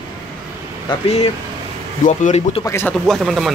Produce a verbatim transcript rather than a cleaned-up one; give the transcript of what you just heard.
Tapi dua puluh ribu tuh pakai satu buah teman-teman.